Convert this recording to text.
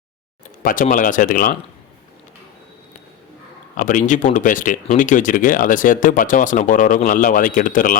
பச்சை மிளகாய் சேர்த்துக்கலாம். அப்புறம் இஞ்சி பூண்டு பேஸ்ட்டு நுணுக்கி வச்சுருக்கு, அதை சேர்த்து பச்சை வாசனை போகிற வரைக்கும் நல்லா வதக்கி எடுத்துடலாம்.